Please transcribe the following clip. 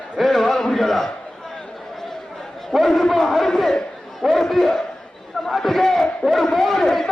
ஏய் வாழ பிடிக்காதா? ஒரு சிப்பம் அரிசி, ஒரு மாட்டுக்கு ஒரு போடு.